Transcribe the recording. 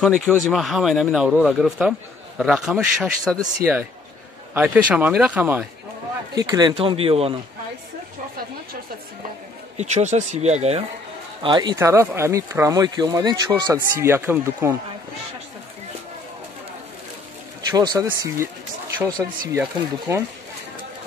Тоне ки ҳози ман ҳамаи нами наврора гирифтам, рақами 630 ай. Ай пешам ҳами рақам ай. Ки клиентон биёванам. И 431 ая. Ай и тараф ами прямой ки омаден 431 дукон. 431 дукон.